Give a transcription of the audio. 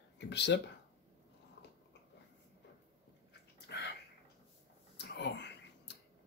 Give it a sip. Oh.